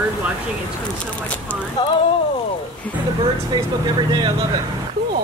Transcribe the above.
Bird watching, it's been so much fun. Oh, the birds Facebook every day. I love it. Cool.